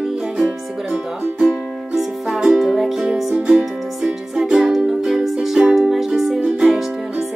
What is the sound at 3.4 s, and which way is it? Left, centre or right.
Music, right.